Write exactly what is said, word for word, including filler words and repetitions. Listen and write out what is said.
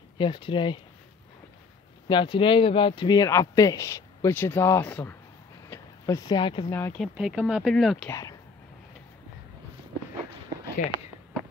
Yesterday. Now today they're about to be in a fish, which is awesome. But sad because now I can't pick them up and look at them. Okay.